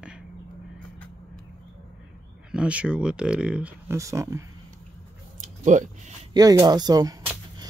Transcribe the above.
Not sure what that is. That's something. But yeah, y'all, so.